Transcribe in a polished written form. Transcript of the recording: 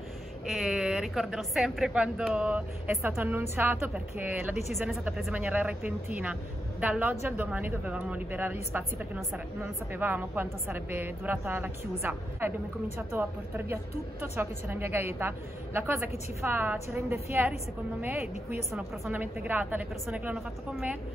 E ricorderò sempre quando è stato annunciato, perché la decisione è stata presa in maniera repentina. Dall'oggi al domani dovevamo liberare gli spazi perché non sapevamo quanto sarebbe durata la chiusa. Abbiamo cominciato a portare via tutto ciò che c'era in via Gaeta. La cosa che ci rende fieri, secondo me, di cui io sono profondamente grata alle persone che l'hanno fatto con me,